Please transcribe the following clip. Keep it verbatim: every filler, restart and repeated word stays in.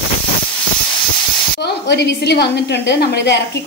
അപ്പം ഒരു വിസിൽ വന്നിട്ടുണ്ട്. നമ്മളിത് ഇറക്കി.